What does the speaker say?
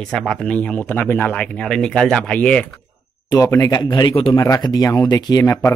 ऐसा बात नहीं है, हम उतना भी नालायक नहीं। अरे निकल जा भाई ये। तो अपने घड़ी को तो मैं रख दिया हूँ, देखिए मैं पर।